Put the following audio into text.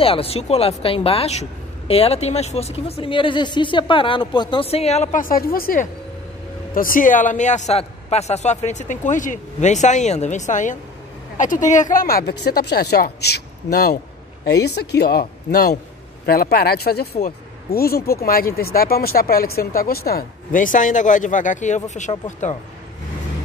Dela. Se o colar ficar embaixo, ela tem mais força que você. O primeiro exercício é parar no portão sem ela passar de você. Então, se ela ameaçar passar à sua frente, você tem que corrigir. Vem saindo, vem saindo. Aí tu tem que reclamar, porque você tá puxando assim, ó. Não. É isso aqui, ó. Não. Pra ela parar de fazer força. Usa um pouco mais de intensidade pra mostrar pra ela que você não tá gostando. Vem saindo agora devagar que eu vou fechar o portão.